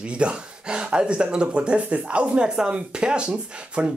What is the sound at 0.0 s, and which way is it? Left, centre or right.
Speech, right.